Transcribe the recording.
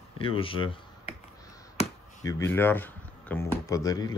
И уже юбиляр, кому вы подарили.